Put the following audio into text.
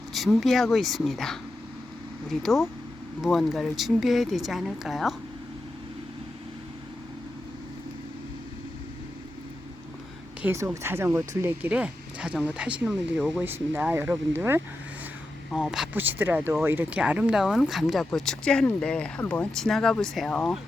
준비하고 있습니다. 우리도 무언가를 준비해야 되지 않을까요? 계속 자전거 둘레길에 자전거 타시는 분들이 오고 있습니다. 여러분들 바쁘시더라도 이렇게 아름다운 감자꽃 축제하는데 한번 지나가 보세요.